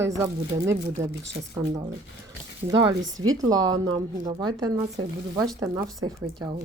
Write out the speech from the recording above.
І забуде, не буде більше скандалів. Далі Світлана. Давайте на це. Буду, бачите, на всіх витягувати.